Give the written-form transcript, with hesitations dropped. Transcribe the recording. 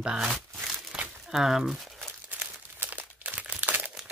Buy.